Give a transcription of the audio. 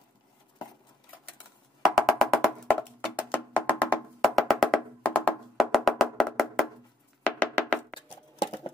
(no speech)